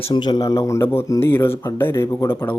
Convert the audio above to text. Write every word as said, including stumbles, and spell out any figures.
జిల్లాల్లో ఉండబోతుంది. ఈ రోజు పడ్డాయి, రేపు కూడా పడవ.